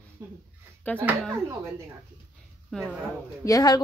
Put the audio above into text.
Casi no. No venden aquí. No. Y es algo.